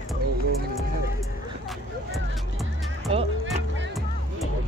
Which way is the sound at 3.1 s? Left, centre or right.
Centre.